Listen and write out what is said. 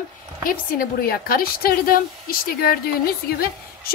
Hepsini buraya karıştırdım. İşte gördüğünüz gibi.